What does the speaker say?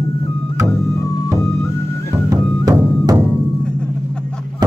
(no speech)